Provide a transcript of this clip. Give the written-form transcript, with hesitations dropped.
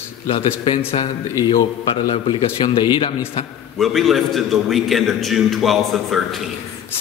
La despensa y o para la obligación de ir a misa will be lifted the weekend of June 12th and 13th.